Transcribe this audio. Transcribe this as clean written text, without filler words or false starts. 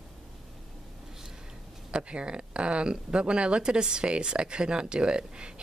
Apparent. But when I looked at his face, I could not do it.